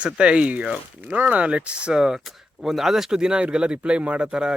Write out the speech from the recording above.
ಅನ್ಸುತ್ತೆ. ಈ ನೋಡೋಣ, ಲೆಟ್ಸ್ ಒಂದು ಆದಷ್ಟು ದಿನ ಇವ್ರಿಗೆಲ್ಲ ರಿಪ್ಲೈ ಮಾಡೋ ಥರ.